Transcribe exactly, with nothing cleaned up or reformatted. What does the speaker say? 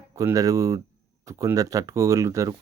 కొందరు కొందరు తట్టుకోగలుగుతారు.